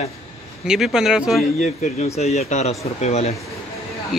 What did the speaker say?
ये भी 1500 है। ये फिर जो है ये 1800 रुपये वाले।